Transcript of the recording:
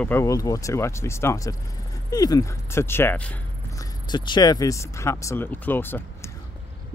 Where World War II actually started. Even Tczew. Tczew is perhaps a little closer.